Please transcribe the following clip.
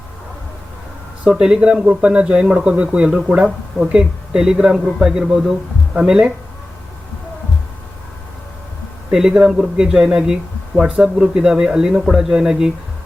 So Telegram ಗ್ರೂಪನ್ನು join ಮಾಡ್ಕೋಬೇಕು ಎಲ್ಲರೂ ಕೂಡ. Okay, Telegram group ಆಗಿರ್ಬೋದು, ಆಮೇಲೆ ಟೆಲಿಗ್ರಾಮ್ ಗ್ರೂಪ್ಗೆ ಜಾಯ್ನ್ ಆಗಿ. ವಾಟ್ಸಪ್ ಗ್ರೂಪ್ ಇದ್ದಾವೆ, ಅಲ್ಲಿನೂ ಕೂಡ ಜಾಯ್ನ್ ಆಗಿ.